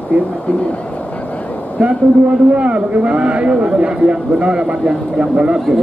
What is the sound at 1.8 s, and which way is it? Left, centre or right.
A man's voice, right.